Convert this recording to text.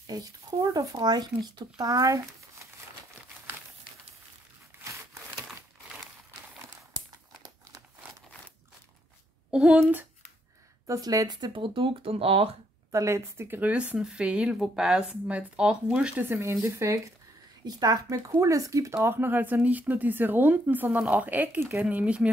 Echt cool, da freue ich mich total. Und das letzte Produkt und auch der letzte Größenfail, wobei es mir jetzt auch wurscht ist im Endeffekt. Ich dachte mir, cool, es gibt auch noch also nicht nur diese runden, sondern auch eckige, nehme ich mir.